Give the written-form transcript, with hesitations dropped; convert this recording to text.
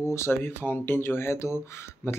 वो सभी फाउंटेन जो है तो।